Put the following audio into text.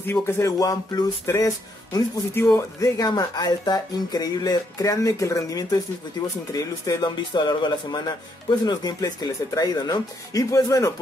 Que es el OnePlus 3, un dispositivo de gama alta, increíble. Créanme que el rendimiento de este dispositivo es increíble, ustedes lo han visto a lo largo de la semana, pues en los gameplays que les he traído, ¿no? Y pues bueno,